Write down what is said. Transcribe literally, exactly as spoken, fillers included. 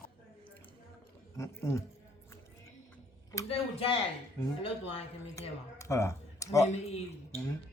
อืม ผมได้หุ่นแช่အလုပ်သွားရင်သမီးထဲပါ ဟုတ်လား သမီးမအေးဘူး။ อืม။